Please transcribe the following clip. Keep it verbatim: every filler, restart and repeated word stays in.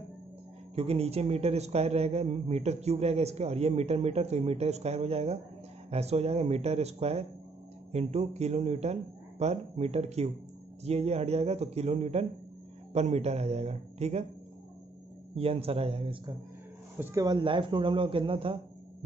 क्योंकि नीचे metre square रहेगा, मीटर क्यूब रहेगा इसके, और ये मीटर मीटर तो ये मीटर स्क्वायर हो जाएगा, ऐसा हो जाएगा meter square into kilo newton per meter cube, ये ये हट जाएगा तो किलो न्यूटन पर मीटर आ जाएगा, ठीक है, ये आंसर आ जाएगा इसका। उसके बाद लाइफ लोड हम लोग कितना था?